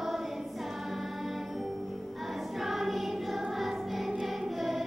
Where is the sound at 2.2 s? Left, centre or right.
Centre.